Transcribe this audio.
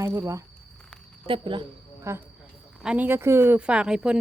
บุญวะ เต็บไปแล้วค่ะ อันนี้ก็คือฝากให้เพิ่น